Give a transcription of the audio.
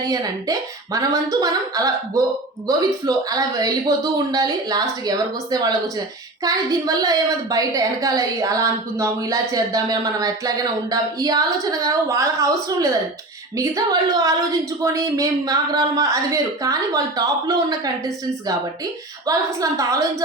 అని అంటే మనవంతు మనం అలా go with flow అలా వెళ్ళిపోతూ ఉండాలి. లాస్ట్కి ఎవరికి వస్తే వాళ్ళకి వచ్చింది. కానీ దీనివల్ల ఏమైంది, బయట వెనకాల అలా అనుకుందాము, ఇలా చేద్దాం, ఇలా మనం ఎట్లాగైనా ఉందాం, ఈ ఆలోచన వాళ్ళకి అవసరం లేదని. మిగతా వాళ్ళు ఆలోచించుకొని మేము మాకు రావాలి అది వేరు. కానీ వాళ్ళు టాప్లో ఉన్న కంటెస్టెంట్స్ కాబట్టి వాళ్ళకి అసలు అంత ఆలోచించాల్సిన.